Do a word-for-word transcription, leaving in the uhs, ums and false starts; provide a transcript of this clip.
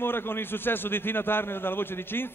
Ora con il successo di Tina Turner dalla voce di Cinzia.